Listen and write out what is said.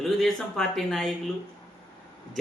Telugu Desam party నాయకులు.